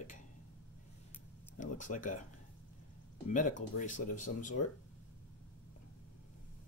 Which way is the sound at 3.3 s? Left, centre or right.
Left.